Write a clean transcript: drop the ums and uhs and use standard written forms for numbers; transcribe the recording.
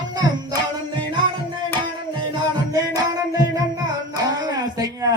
நன்னம் தானன்னே நானன்னே நானன்னே நானன்னே நானன்னே நன்னா.